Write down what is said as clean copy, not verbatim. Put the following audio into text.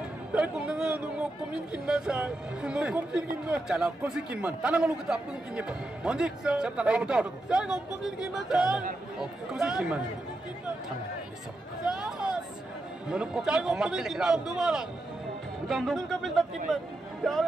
Sir, kumdang ngo okkomsin kinma, sir. Ngo okkomsin kinma. Chala, okkomsin kinman. Tana ngolu gíto, appíng kinyépé. Monjit, sir. Sir, tana ngolu gíto. Sir, ngo okkomsin kinma, sir. Okkomsin kinman. Tana, sir. Nolu kokki sir, ngo okkomsin kinma, dumala. Gíto, nolu kapil tatkinman. Sir.